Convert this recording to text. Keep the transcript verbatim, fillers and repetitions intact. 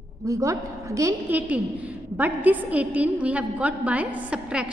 We got again eighteen, but this eighteen we have got by subtraction.